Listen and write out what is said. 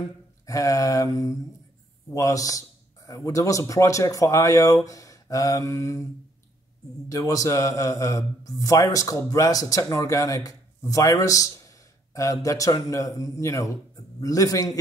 There was a project for IO. There was a virus called Brass, a techno-organic virus that turned, you know, living